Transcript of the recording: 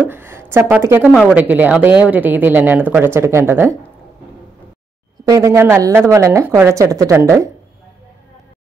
ചപ്പാത്തിക്കൊക്കെ മാവ് കുഴയ്ക്കില്ലേ, അതേ ഒരു രീതിയിൽ തന്നെയാണ് ഇത് കുഴച്ചെടുക്കേണ്ടത്. ഇപ്പോൾ ഇത് ഞാൻ നല്ലതുപോലെ തന്നെ കുഴച്ചെടുത്തിട്ടുണ്ട്.